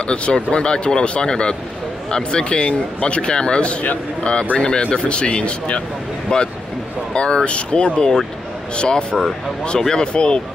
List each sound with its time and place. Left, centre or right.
0.0 s speech: left